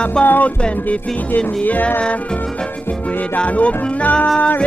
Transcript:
About 20 feet in the air with an open.